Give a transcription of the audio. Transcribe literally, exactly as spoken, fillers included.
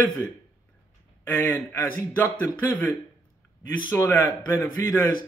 Pivot. And as he ducked and pivot, you saw that Benavidez